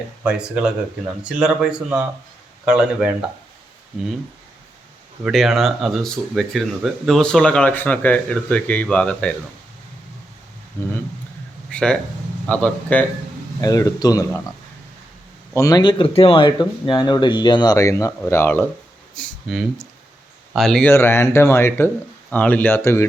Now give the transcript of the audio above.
പൈസകളൊക്കെ വെക്കുന്നതാണ്. ചില്ലറ പൈസ ഒന്നും ആ കള്ളന് വേണ്ട. ഇവിടെയാണ് അത് വെച്ചിരുന്നത്. ദിവസമുള്ള കളക്ഷനൊക്കെ എടുത്തു വെക്കുക ഈ ഭാഗത്തായിരുന്നു. പക്ഷേ അതൊക്കെ അയാൾ എടുത്തു എന്നുള്ളതാണ്. ഒന്നെങ്കിൽ കൃത്യമായിട്ടും ഞാനിവിടെ ഇല്ല എന്നറിയുന്ന ഒരാൾ, അല്ലെങ്കിൽ റാൻഡമായിട്ട് ആളില്ലാത്ത വീട്.